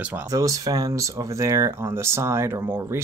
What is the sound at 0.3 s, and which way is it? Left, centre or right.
Speech, right.